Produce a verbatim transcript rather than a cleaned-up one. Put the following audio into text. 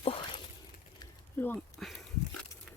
โอ้ย ล่วง